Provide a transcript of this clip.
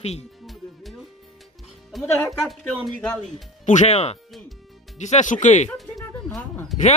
Filho. Tudo, viu? Eu mandei um recado pro teu amigo ali. Pro Jean? Sim. Dissesse o quê? Não sabe de nada não, mano. Jean.